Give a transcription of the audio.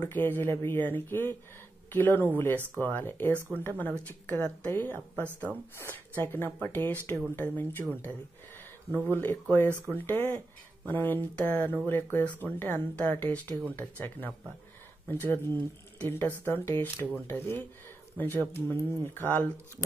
3 కేజీల బియ్యానికి కిలో నువ్వులు వేసుకోవాలి. వేసుకుంటే మనకు చిక్కగా వస్తాయి, అప్పస్తాం చకినప్ప టేస్టీగా ఉంటుంది, మంచిగా ఉంటుంది. నువ్వులు ఎక్కువ వేసుకుంటే, మనం ఎంత నువ్వులు ఎక్కువ వేసుకుంటే అంత టేస్టీగా ఉంటుంది చకినప్ప. మంచిగా తింటస్తాం, టేస్టీగా ఉంటుంది. మంచిగా కాలు.